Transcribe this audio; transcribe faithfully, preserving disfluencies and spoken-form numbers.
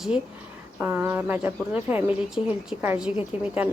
माझ्या पूर्ण फॅमिलीची हेल्थची काळजी घेते मी त्यांना.